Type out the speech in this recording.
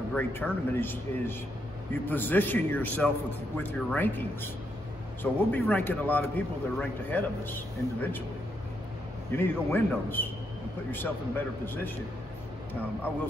A great tournament is you position yourself with your rankings. So we'll be ranking a lot of people that are ranked ahead of us individually. You need to go win those and put yourself in better position. I will.